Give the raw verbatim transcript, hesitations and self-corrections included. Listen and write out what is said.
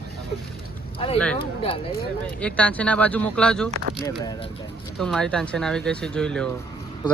એક તાનસેન આ બાજુ મોકલાવજો. તો મારી તાનસેન આવી ગઈ છે, જોઈ લો.